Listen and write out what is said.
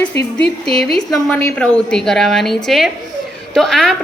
સીધી 23 નંબરની પ્રવૃત્તિ કરાવવાની છે. તો આ.